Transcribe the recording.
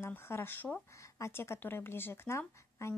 Нам хорошо, а те, которые ближе к нам, они.